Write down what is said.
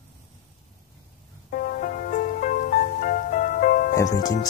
Everything.